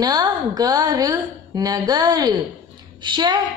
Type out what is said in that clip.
न ग र नगर। श।